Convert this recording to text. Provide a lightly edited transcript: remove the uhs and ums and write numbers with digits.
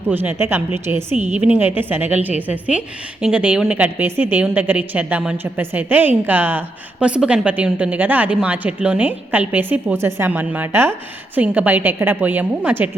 పూజను అయితే కంప్లీట్ చేసి ఈవినింగ్ అయితే శనగలు చేసేసి ఇంకా దేవుణ్ణి కడిపేసి దేవుని దగ్గర ఇచ్చేద్దామని చెప్పేసి అయితే ఇంకా పసుపు గణపతి ఉంటుంది కదా, అది మా చెట్లోనే కలిపేసి పోసేసామన్నమాట. సో ఇంకా బయట ఎక్కడ పోయాము, మా చెట్లు.